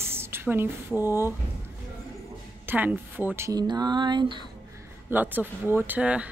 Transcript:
24, 10.49. Lots of water.